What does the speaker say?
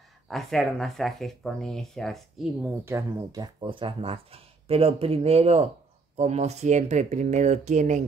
hacer masajes con ellas y muchas, muchas cosas más. Pero primero, como siempre, primero tienen